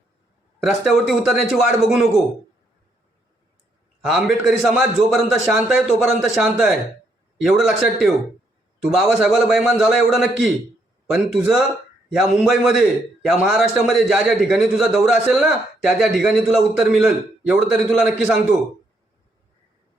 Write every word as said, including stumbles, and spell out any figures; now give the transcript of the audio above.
रस्त्यावरती उतरण्याची वाट बघू नको. हा आंबेडकरी समाज जोपर्यंत शांत आहे तोपर्यंत शांत आहे, एवढं लक्षात ठेव. तू बाबासाहेबाला बैमान झाला एवढं नक्की, पण तुझं या मुंबईमध्ये, या महाराष्ट्रामध्ये ज्या ज्या ठिकाणी तुझा दौरा असेल ना, त्या त्या ठिकाणी तुला उत्तर मिळेल, एवढं तरी तुला नक्की सांगतो.